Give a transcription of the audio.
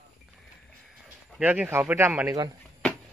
เดี๋ยวกินข้าวไปดำอันนี้ก่อน